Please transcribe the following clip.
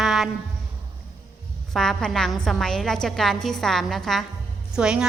ณ ฝาผนังสมัยรัชกาลที่3นะคะ สวยงาม